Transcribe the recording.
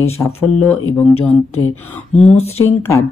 সাফল্য এবং যন্ত্রের মসৃণ কার্য।